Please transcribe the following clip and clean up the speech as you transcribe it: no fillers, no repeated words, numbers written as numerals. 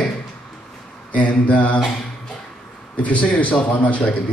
And if you're saying to yourself, well, I'm not sure I can do